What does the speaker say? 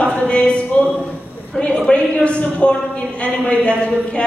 Of the day school. Bring your support in any way that you can.